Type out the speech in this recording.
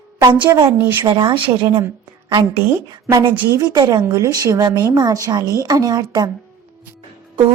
పంచవర్ణేశ్వర శరణం అంటే మన జీవిత రంగులు శివమే మార్చాలి అని అర్థం.